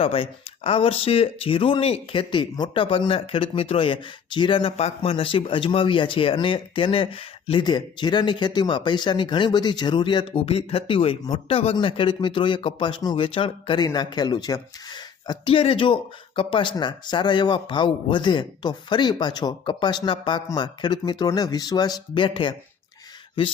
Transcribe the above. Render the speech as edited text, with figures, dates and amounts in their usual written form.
ભાઈ, આ વર્ષે જીરુની ખેતી મોટાભાગના ખેડૂત મિત્રોએ જીરાના પાકમાં નસીબ અજમાવ્યા છે અને તેને લીધે જીરાની ખેતીમાં પૈસાની ઘણી બધી જરૂરિયાત ઊભી થતી હોય, મોટાભાગના ખેડૂત મિત્રોએ કપાસનું વેચાણ કરી નાખેલું છે. અત્યારે જો કપાસના સારા એવા ભાવ વધે તો ફરી પાછો કપાસના પાકમાં ખેડૂત મિત્રોને વિશ્વાસ બેઠે.